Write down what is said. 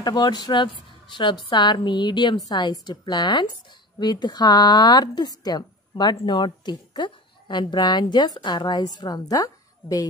What about shrubs? Shrubs are medium-sized plants with hard stem but not thick, and branches arise from the base.